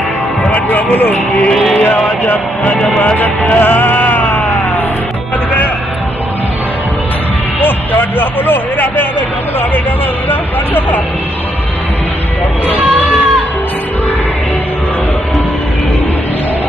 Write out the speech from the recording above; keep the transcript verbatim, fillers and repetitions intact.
Dapat dua puluh. Iya, wajar, wajar banget ya. Tiga ya. Oh, dapat dua puluh. Ini ambil, ambil, dua puluh, ambil dua puluh. Udah, langsung, Pak. dua puluh.